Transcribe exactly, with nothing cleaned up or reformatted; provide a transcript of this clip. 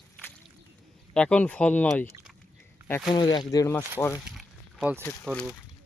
এখন ফল নয়, এখনও এক দেড় মাস পর ফল সেট করব।